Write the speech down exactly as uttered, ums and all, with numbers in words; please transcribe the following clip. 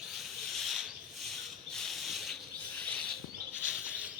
(no speech)